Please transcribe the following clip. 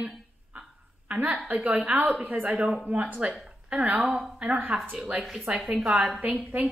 I'm not like going out because I don't want to, like, I don't know. I don't have to. Like, it's like, thank God, thank